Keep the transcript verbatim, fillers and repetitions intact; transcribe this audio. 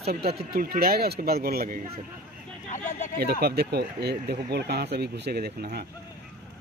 सब तो अच्छी तुड़ तुड़ाएगा, उसके बाद गोल लगेगी सब। ये देखो, अब देखो, ये देखो बॉल कहाँ से अभी घुसेगा, देखना। हाँ।